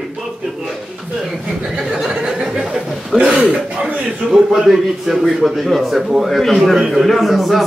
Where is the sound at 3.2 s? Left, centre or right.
Centre.